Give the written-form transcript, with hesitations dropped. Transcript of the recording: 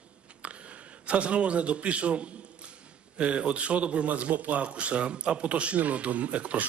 Θα ήθελα όμως να εντοπίσω ότι σε όλο τον προβληματισμό που άκουσα από το σύνολο των εκπροσώπων.